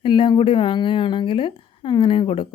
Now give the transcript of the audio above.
എല്ലാം കൂടി വാങ്ങുകയാണെങ്കിൽ അങ്ങനെയും കൊടുക്കും.